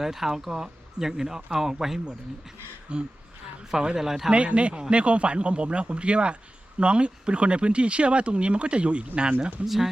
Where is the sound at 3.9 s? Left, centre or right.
Centre.